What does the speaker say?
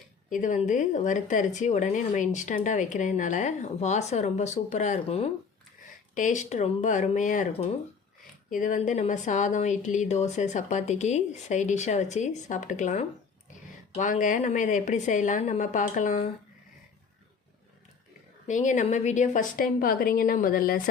இது வந்து வறுத்தரைச்சி உடனே நம்ம இன்ஸ்டண்ட்டாக வைக்கிறதுனால வாசம் ரொம்ப சூப்பராக இருக்கும், டேஸ்ட் ரொம்ப அருமையாக இருக்கும். இது வந்து நம்ம சாதம், இட்லி, தோசை, சப்பாத்திக்கு சைட் டிஷ்ஷாக வச்சு சாப்பிட்டுக்கலாம். வாங்க நம்ம இதை எப்படி செய்யலாம்னு நம்ம பார்க்கலாம். நீங்கள் நம்ம video first time பார்க்குறீங்கன்னா முதல்ல